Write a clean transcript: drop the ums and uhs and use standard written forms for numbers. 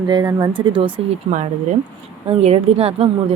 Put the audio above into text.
ಅಂದರೆ ನಾನು ಒಂದು ಸತಿ ದೋಸೆ ಹಿಟ್ಟು ಮಾಡಿದ್ರೆ ನಂಗೆ 2 ದಿನ ಅಥವಾ 3 ದಿನ.